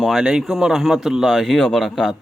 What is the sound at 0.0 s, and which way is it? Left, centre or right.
A man's voice, centre.